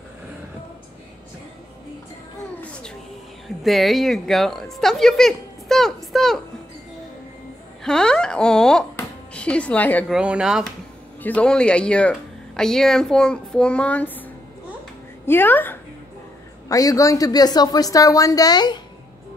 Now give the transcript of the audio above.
There you go. Stomp your feet. Stomp, stomp. Huh? Oh, she's like a grown up. She's only a year and 4 months. Yeah? Are you going to be a superstar one day?